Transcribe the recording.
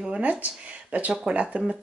የሆነች በቸኮላት።